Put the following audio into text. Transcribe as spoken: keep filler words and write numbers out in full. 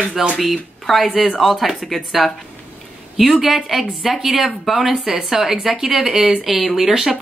There'll be prizes, all types of good stuff. You get executive bonuses. So executive is a leadership